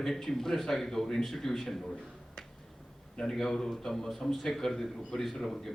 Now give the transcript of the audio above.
ಹೆಚ್ಚು ಇಂಪ್ರೆಸ್ ಆಗಿದ್ದು ಅವ್ರ ಇನ್ಸ್ಟಿಟ್ಯೂಷನ್ ನೋಡಿ. ನನಗೆ ಅವರು ತಮ್ಮ ಸಂಸ್ಥೆ ಕರೆದಿದ್ರು ಪರಿಸರ ಬಗ್ಗೆ.